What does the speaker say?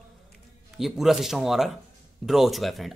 ये पूरा सिस्टम हमारा ड्रॉ हो चुका है फ्रेंड।